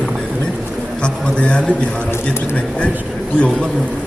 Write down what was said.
Ürünlerini katma değerli bir hale getirmek de bu yolla mümkün.